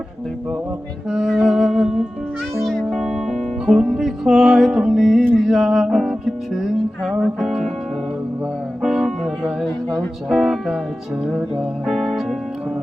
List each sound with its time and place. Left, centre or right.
1.1 s music: centre
2.6 s music: centre
7.3 s speech: centre
8.8 s music: centre
9.4 s speech: centre
11.2 s music: right
11.9 s speech: centre